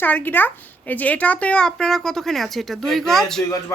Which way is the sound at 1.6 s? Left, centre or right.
Centre.